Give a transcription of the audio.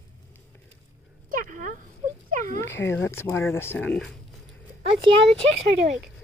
Yeah. Okay, let's water this in. Let's see how the chicks are doing.